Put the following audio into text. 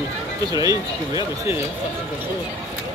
Solèy, ti kouvèr, mé sé, in, pa tro sho.